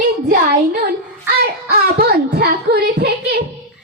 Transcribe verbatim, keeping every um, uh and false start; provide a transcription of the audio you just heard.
জাইনুল আর আবন ঠাকুর থেকে।